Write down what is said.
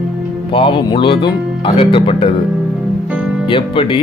பாவம் முழுவதும் அகற்றப்பட்டது. எப்படி?